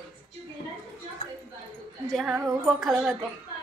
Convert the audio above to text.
ଯାହା ହଉ, ପଖାଳ ଭାତ।